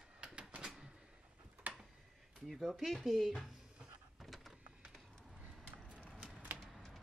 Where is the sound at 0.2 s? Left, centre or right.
Right.